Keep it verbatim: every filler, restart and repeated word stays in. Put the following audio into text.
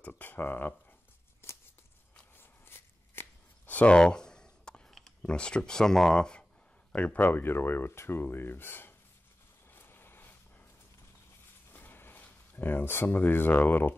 The top. So I'm gonna strip some off. I could probably get away with two leaves. And some of these are a little